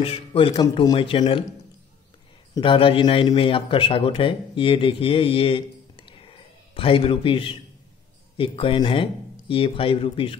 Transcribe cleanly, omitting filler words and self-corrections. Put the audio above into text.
Welcome to my channel Dadaji 9 में आपका स्वागत है। ये देखिए, ये 5 रुपीज़ एक कॉइन है। ये 5 रुपीज़।